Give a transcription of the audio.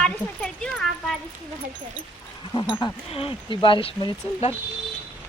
बारिश में खेलती हूँ, आप बारिश में बाहर खेलो. ती बारिशमध्ये चलणार.